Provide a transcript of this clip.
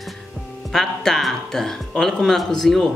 Batata. Olha como ela cozinhou.